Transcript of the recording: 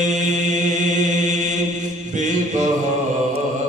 बेबहा।